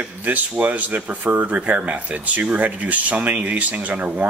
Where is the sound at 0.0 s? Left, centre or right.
Right.